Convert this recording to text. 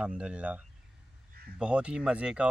अल्हम्दुलिल्लाह बहुत ही मज़े का।